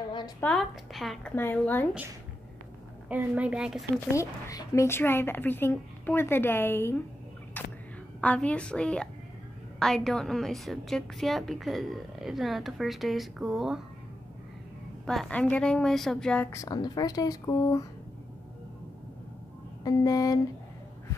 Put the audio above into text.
Lunchbox, pack my lunch, and my bag is complete. Make sure I have everything for the day. Obviously, I don't know my subjects yet because it's not the first day of school. But I'm getting my subjects on the first day of school. And then